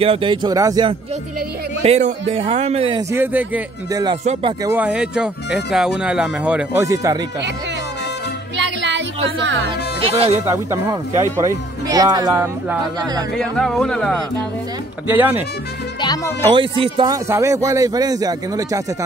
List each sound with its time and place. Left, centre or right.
0.0 s a man's voice: right
1.8 s a man's voice: right; by 4.0 s centre
4.0 s a man's voice: right
4.7 s speech: centre
8.5 s music: right
9.7 s music: right
10.4 s speech: centre
13.4 s speech: centre
15.0 s speech: centre
16.0 s speech: centre
16.4 s speech: right